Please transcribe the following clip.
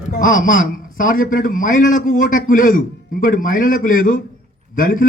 మా సార్ చెప్పినట్టు మహిళలకు ఓటు హక్కు లేదు. ఇంకోటి మహిళలకు లేదు, దళితుల.